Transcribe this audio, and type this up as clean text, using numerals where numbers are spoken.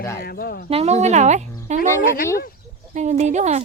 นั่งลงไว้เหล่าไว้นั่งลง นั่งดีๆ นั่งดีๆ ดูฮะ